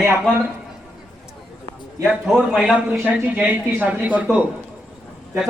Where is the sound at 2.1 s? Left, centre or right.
Centre.